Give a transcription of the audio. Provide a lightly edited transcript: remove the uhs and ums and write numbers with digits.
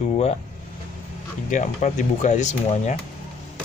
2, 3, 4, dibuka aja semuanya.